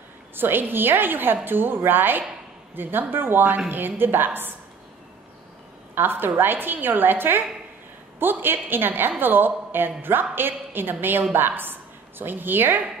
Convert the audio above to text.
So in here, you have to write the number 1 in the box. After writing your letter, put it in an envelope and drop it in a mailbox. So in here,